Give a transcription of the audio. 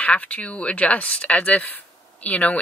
Have to adjust as if, you know,